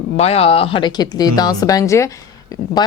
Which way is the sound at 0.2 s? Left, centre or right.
Centre.